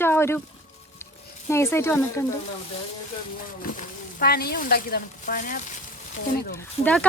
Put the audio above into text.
ആ ഒരു നൈസായിട്ട് വന്നിട്ടുണ്ട്. പനിയും ഉണ്ടാക്കിയതാണ്. പന. ഇതാ.